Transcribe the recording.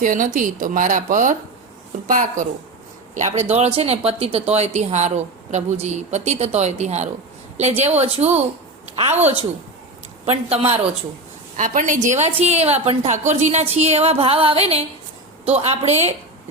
નથી, તો મારા પર કૃપા કરો. એટલે આપણે દોડ છે ને, પતિત તોય તિહારો પ્રભુજી, પતિત તોય તિહારો. એટલે જેવો છું આવો છું, પણ તમારો છું. આપણને જેવા છીએ એવા, પણ ઠાકોરજીના છીએ એવા ભાવ આવે ને, તો આપણે.